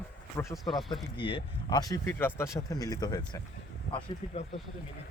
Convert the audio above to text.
প্রশস্ত রাস্তাটি গিয়ে 80 ফিট রাস্তার সাথে মিলিত হয়েছে। 80 ফিট রাস্তার সাথে মিলিত।